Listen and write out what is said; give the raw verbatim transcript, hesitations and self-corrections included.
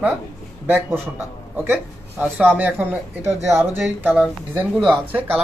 আপনার ব্যাক পোর্শনটা। ওকে, সো আমি এখন এটা যে আরো যেই কালার ডিজাইনগুলো আছে কালার।